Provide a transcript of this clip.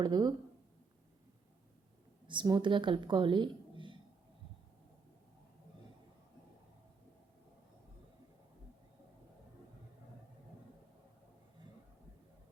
స్మూత్గా కలుపుకోవాలి.